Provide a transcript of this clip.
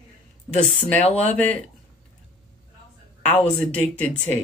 The smell of it, I was addicted to.